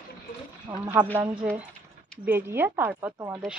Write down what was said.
ভাবলাম যে বেরিয়ে তারপর তোমাদের।